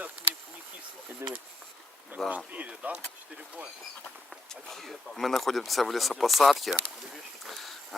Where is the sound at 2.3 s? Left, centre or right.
Right.